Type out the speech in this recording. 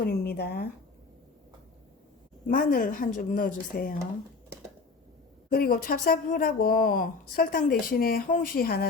입니다. 마늘 한 줌 넣어주세요. 그리고 찹쌀풀하고 설탕 대신에 홍시 하나.